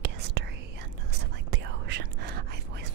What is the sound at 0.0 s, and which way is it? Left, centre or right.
Whispering, right.